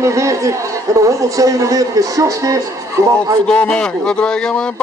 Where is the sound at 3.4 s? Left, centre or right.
Centre.